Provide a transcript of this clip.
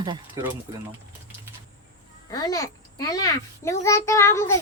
చెరువు ముక్కు తిందాం. అవును నాన్న, నువ్వు.